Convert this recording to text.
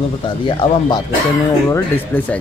बता दिया। अब हम बात करते हैं overall display size.